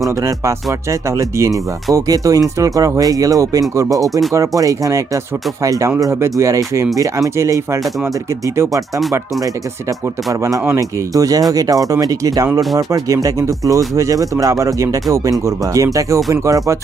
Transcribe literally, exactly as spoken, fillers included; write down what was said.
কোনো ধরনের পাসওয়ার্ড চাই তাহলে দিয়ে নিবা। ওকে, তো ইনস্টল করা হয়ে গেলে ওপেন করবা। ওপেন করার পর এখানে একটা ছোট ফাইল ডাউনলোড হবে দুই আড়াইশো এমবির। আমি চাইলে এই ফাইলটা তোমাদেরকে দিতেও পারতাম, বাট তোমরা এটাকে সেট আপ করতে পারবা না অনেকেই। তো যাই হোক, এটা অটোমেটিকলি ডাউনলোড হওয়ার পর গেমটা কিন্তু ক্লোজ হয়ে যাবে। তোমরা আবারও গেমটাকে ওপেন করবা। গেমটাকে ওপেন করার পর।